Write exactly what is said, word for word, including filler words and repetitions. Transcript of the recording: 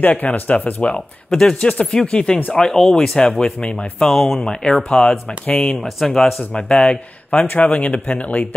That kind of stuff as well. But there's just a few key things I always have with me: my phone, my AirPods, my cane, my sunglasses, my bag. If I'm traveling independently,